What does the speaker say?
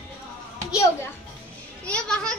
ये हो गया, ये वहाँ।